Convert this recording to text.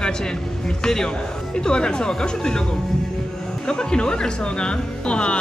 Che, misterio. ¿Esto va calzado acá? Yo estoy loco. Capaz que no va calzado acá, ¿eh? Vamos a